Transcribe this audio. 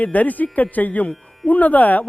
தரிசிக்கச் செய்யும் உன்னத.